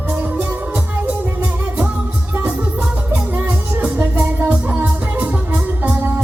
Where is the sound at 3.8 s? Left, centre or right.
Right.